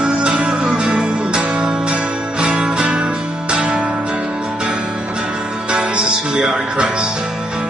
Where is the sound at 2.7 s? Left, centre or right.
Centre.